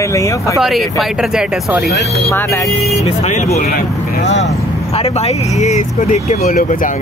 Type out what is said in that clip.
नहीं है, sorry fighter jet है, sorry my bad. Missile बोलना है। अरे भाई ये इसको देख के बोलो कुछ।